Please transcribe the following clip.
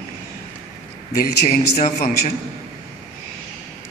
We'll change the function.